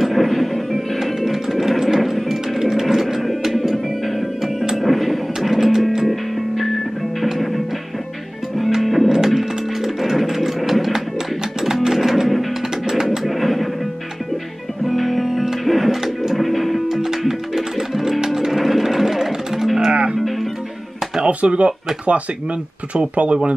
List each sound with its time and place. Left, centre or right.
0.0 s music: centre
8.7 s music: centre
12.8 s bird: centre
14.9 s music: centre
19.9 s music: right
21.2 s a sound: right
22.9 s speech: right